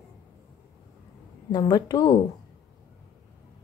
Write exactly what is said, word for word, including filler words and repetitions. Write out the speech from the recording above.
Number two.